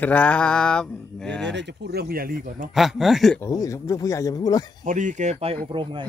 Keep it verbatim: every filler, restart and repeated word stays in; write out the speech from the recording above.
ครับ เดี๋ยวเดี๋ยวจะพูดเรื่องผู้ใหญ่ลีก่อนเนาะ ฮะเฮ้ยโอ้ยเรื่องผู้ใหญ่อย่าไปพูดเลย พอดีแกไปอบรมไง